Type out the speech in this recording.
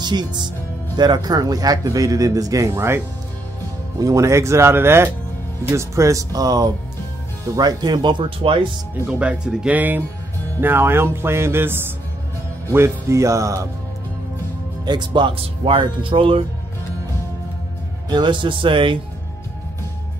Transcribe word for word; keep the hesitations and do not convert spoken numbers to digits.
Cheats that are currently activated in this game, right? When you wanna exit out of that, you just press uh, the right pen bumper twice and go back to the game. Now I am playing this with the uh, Xbox wired controller, and let's just say